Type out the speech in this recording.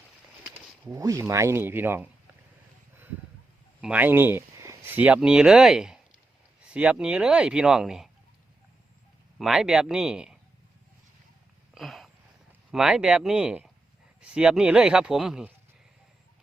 อุ้ยไม้นี่พี่น้อง ไม้นี่ เสียบนี่เลย เสียบนี่เลยพี่น้องนี่ ไม้แบบนี้ ไม้แบบนี้ เสียบนี่เลยครับผมนี่